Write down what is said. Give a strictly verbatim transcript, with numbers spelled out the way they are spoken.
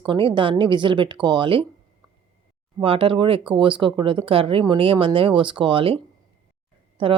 కొని దాన్ని విజిల్ పెట్టుకోవాలి. వాటర్ కూడా ఎక్కువ పోసుకోకూడదు, కర్రీ మునిగే మందమే పోసుకోవాలి. తర్వాత.